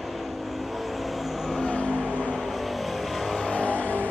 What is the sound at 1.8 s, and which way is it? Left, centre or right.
Vehicle, right.